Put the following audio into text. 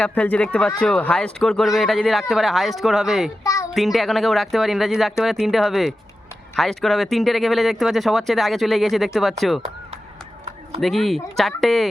ফেলছে দেখতে পাচ্ছ, হাইয়েস্ট স্কোর করবে। এটা যদি রাখতে পারে হাইয়েস্ট স্কোর হবে। তিনটে এখনো কেউ রাখতে পারে, এটা যদি রাখতে পারে তিনটে হবে, হাইয়েস্ট স্কোর হবে। তিনটে রেখে ফেলে দেখতে পাচ্ছ, সবার চাইতে আগে চলে গিয়েছে দেখতে পাচ্ছ। দেখি চারটে।